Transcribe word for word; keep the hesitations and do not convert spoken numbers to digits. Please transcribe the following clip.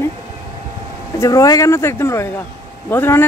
जब रोएगा ना तो एकदम रोएगा, बहुत रोने।